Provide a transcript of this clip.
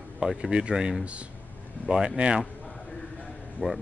Bike of your dreams. Buy it now. Work.